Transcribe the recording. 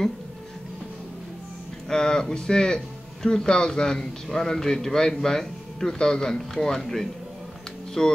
We say 2100 divided by 2400. So